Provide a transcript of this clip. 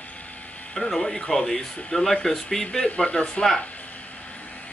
I don't know what you call these. They're like a speed bit, but they're flat.